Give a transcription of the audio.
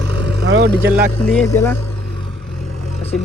હાલો, diesel નાખી લઈએ પેલા, પછી.